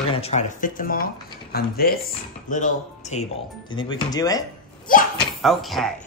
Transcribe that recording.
We're gonna try to fit them all on this little table. Do you think we can do it? Yes! Okay.